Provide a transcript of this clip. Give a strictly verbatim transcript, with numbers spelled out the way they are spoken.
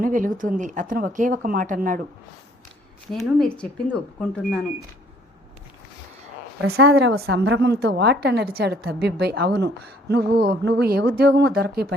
వెలుగుతుంది. అతను ఒకే ఒక మాటన్నాడు. నేను మీరు చెప్పింది ఒప్పుకుంటున్నాను. ప్రసాదరావు సంభ్రమంతో వాట్ అని అరిచాడు తబ్బిబ్బై. అవును. నువ్వు నువ్వు ఏ ఉద్యోగమూ దొరక ఈ.